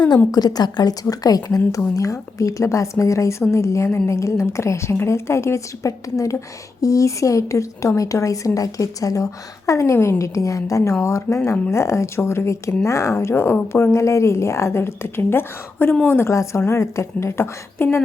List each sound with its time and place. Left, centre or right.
0.3 s a woman's voice: left
16.3 s a woman's voice: left